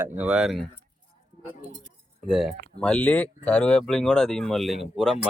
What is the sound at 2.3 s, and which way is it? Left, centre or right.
Speech, centre.